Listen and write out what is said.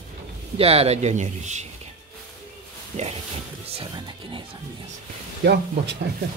Gyere, gyönyörűségem. Gyere, gyönyörű szeme, neki nézem, mi ez. Ja, bocsánat.